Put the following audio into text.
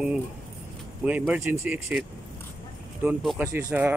Mga emergency exit doon po kasi sa